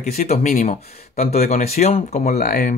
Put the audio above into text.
Requisitos mínimos, tanto de conexión como en